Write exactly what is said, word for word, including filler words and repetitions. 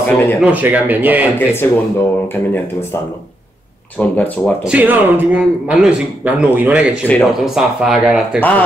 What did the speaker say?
Cambia niente. Non ci cambia niente. Anche il secondo non cambia niente quest'anno. Secondo, terzo, quarto. Sì, no, non, ma a noi, a noi non è che ci importa, Sì, no. Non sta a fare la gara al terzo. Ah,